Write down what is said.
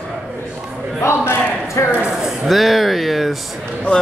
There he is.